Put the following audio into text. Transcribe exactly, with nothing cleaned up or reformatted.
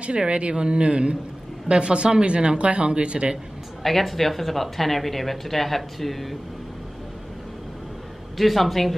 Actually already even noon, but for some reason I'm quite hungry today. I get to the office about ten every day, but today I had to do something.